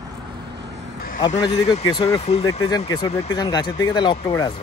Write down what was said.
আপনারা যদি কেউ কেশরের ফুল দেখতে চান, কেশর দেখতে চান গাছের থেকে, তাহলে অক্টোবরে আসবেন।